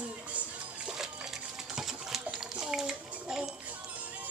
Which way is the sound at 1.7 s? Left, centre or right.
Centre.